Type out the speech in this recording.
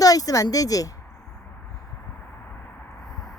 묻어 있으면 안 되지?